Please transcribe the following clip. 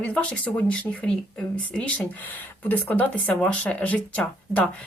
Від ваших сьогоднішніх рішень буде складатися ваше життя. Да.